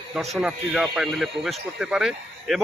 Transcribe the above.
দর্শনার্থীরা প্যান্ডেলে প্রবেশ করতে পারে। এবং